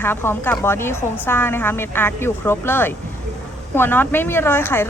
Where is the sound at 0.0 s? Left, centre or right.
Centre.